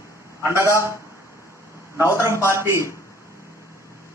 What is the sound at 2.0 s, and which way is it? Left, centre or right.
Speech, right.